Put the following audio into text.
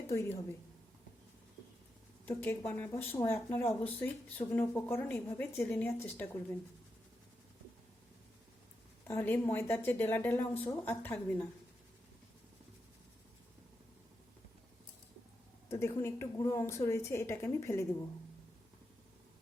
তৈরি হবে। তো কেক বানাবার সময় আপনারা অবশ্যই শুকনো উপকরণ এইভাবে চেলে নেওয়ার চেষ্টা করবেন, তাহলে ময়দার যে ডেলা ডেলা অংশ আর থাকবে না। তো দেখুন একটু গুঁড়ো অংশ রয়েছে, এটাকে আমি ফেলে দেব।